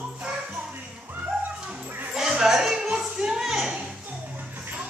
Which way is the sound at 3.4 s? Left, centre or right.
Centre.